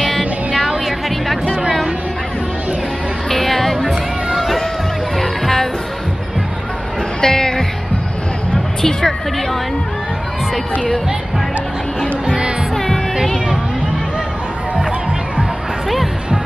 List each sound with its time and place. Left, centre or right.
0.6 s music: centre
3.3 s music: centre
5.2 s music: centre
7.2 s music: centre
8.8 s music: centre
12.7 s music: centre